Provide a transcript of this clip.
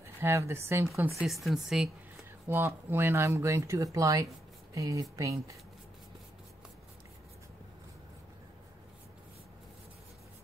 Have the same consistency when I'm going to apply a paint.